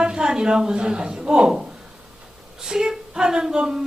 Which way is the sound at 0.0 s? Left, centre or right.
Centre.